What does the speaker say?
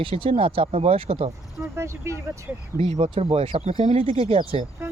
এসেছেন। আচ্ছা, আপনার বয়স কত? আমার বয়স 20 বছর। 20 বছর বয়স। আপনার ফ্যামিলিতে কে কে আছে?